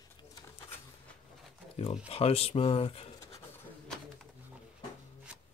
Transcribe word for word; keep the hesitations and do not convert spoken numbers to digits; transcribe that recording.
The odd postmark.